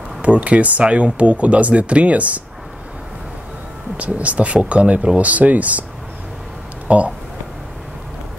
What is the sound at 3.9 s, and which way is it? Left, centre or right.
Speech, right.